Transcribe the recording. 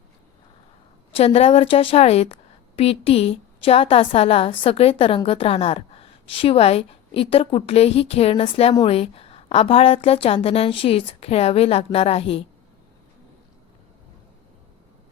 चंद्रावरच्या शाळेत PT च्या तासाला सगळे तरंगत राहणार. शिवाय इतर कुठलेही खेळ नसल्यामुळे आभाळातल्या चांदण्यांशीच खेळावे लागणार आहे.